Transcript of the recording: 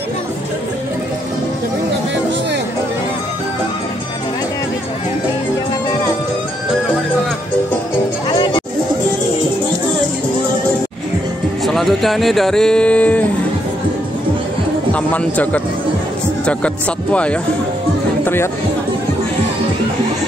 Berada di Provinsi Jawa Barat. Selanjutnya ini dari Taman Jagat Satwa ya. Terlihat.